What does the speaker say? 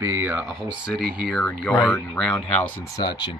Be a whole city here and yard and roundhouse and such. And